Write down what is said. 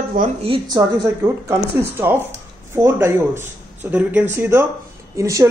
One, each charging circuit consists of 4 diodes. So there we can see the initial